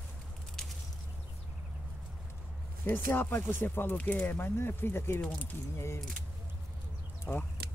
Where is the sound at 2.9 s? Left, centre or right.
Left.